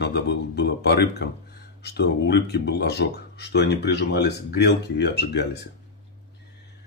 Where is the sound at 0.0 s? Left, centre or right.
Left.